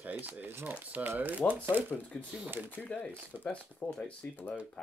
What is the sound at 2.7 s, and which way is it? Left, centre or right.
Speech, left.